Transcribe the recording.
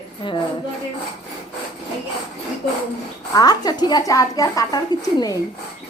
হ্যাঁ। আচ্ছা ঠিক আছে, আজকে আর কাটার কিছু নেই।